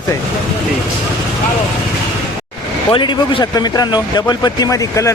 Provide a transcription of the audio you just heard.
आहे. ठीक. क्वालिटी बघू शकता मित्रांनो, डबल पत्तीमध्ये कलर.